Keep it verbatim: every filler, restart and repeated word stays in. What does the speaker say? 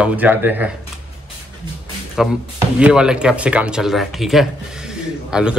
बहुत ज़्यादा है। अब ये वाला कैप से काम चल रहा है, ठीक है। आलू का।